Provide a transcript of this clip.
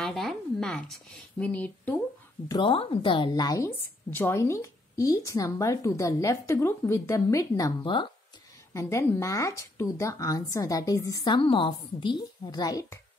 Add and match. We need to draw the lines joining each number to the left group with the mid number and then match to the answer, that is the sum of the right.